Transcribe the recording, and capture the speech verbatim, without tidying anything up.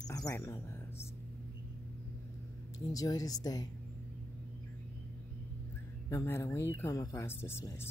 All right, my loves. Enjoy this day. No matter when you come across this message.